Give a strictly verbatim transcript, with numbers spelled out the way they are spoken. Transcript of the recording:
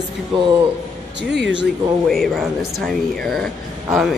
People do usually go away around this time of year. Um,